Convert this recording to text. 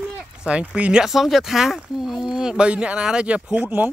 សែង2នាក់សងចេះថា3នាក់ណាដែរជាភូតហ្មង។